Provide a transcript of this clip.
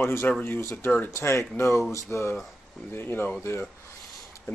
Who's ever used a dirty tank knows the.